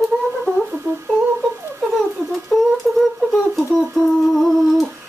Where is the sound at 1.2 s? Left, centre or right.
Right.